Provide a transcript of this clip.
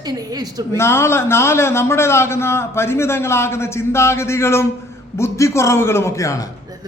In history. നാല്, നമ്മുടേതാകുന്ന പരിമിതങ്ങളാകുന്ന ചിന്താഗതികളും ബുദ്ധിക്കുറവുകളുമൊക്കെയാണ്.